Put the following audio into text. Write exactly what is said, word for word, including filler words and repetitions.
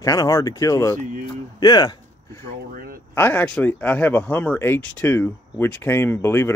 Kind of hard to kill the T C U yeah controller in it. I actually I have a Hummer H two, which came, believe it